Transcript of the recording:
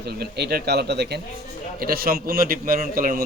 ফেলবেন। এটার কালারটা দেখেন, এটা সম্পূর্ণ deep maroon colour.